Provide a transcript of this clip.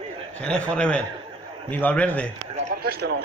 Jerez Forever. Mi Valverde.